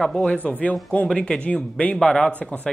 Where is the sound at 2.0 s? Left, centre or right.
Centre.